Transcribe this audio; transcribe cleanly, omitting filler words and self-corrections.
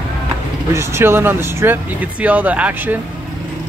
We're just chilling on the strip. You can see all the action.